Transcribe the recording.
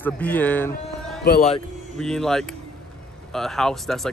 To be in, but like we in like a house that's like.